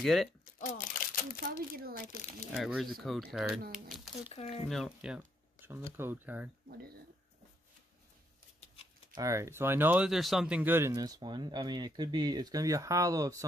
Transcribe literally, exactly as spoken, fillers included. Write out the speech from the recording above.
Get it? Oh, you're probably gonna like it. All right, where's the code card? Like, code card. No, yeah. Show them the code card. What is it? All right, so I know that there's something good in this one. I mean, it could be, it's gonna be a holo of some.